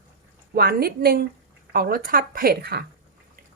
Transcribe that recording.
หวานนิดนึง ออกรสชาติเผ็ดค่ะ